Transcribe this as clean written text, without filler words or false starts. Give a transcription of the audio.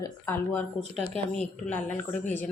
আলু আর কচুটাকে আমি একটু লাল লাল করে ভেজে।